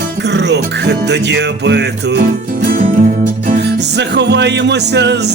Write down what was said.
Крок до діабету. Заховаємося.